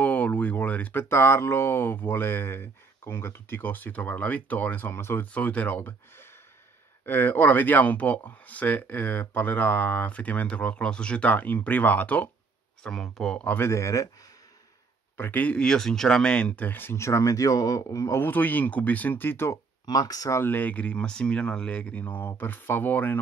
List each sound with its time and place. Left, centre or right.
0.0 s a sound: left
1.0 s speech: left
4.9 s speech: left
5.2 s speech: left
11.3 s speech: left
12.8 s speech: centre
13.6 s speech: left
15.1 s speech: left
15.4 s speech: centre
16.6 s speech: left
16.9 s speech: left
18.1 s speech: left
19.5 s speech: left
20.4 s speech: left